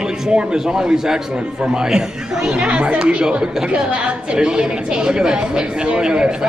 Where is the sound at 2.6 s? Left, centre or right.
Right.